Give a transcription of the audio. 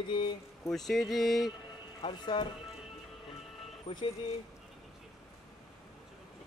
Ji. Khushi ji. Harsh sir. Khushi ji.